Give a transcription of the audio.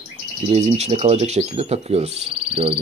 Bileziğin içinde kalacak şekilde takıyoruz. Gördüğünüz.